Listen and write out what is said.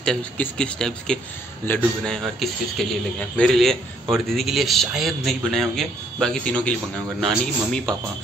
किस किस टाइप्स के लड्डू बनाए और किस किस के लिए लगे हैं। मेरे लिए और दीदी के लिए शायद नहीं बनाए होंगे, बाकी तीनों के लिए बनाए होंगे, नानी, मम्मी, पापा।